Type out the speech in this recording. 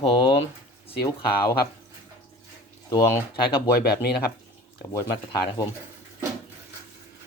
ผมซีอิ๊วขาวครับ ตวงใช้กระบวยแบบนี้นะครับ กระบวยมาตรฐานนะครับผม